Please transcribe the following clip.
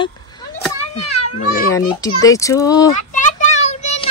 मैले यहाँनिर टिप्दैछु।